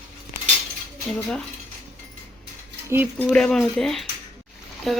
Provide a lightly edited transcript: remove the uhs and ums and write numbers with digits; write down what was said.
हे बघा, ही पुऱ्या बनवते. तर.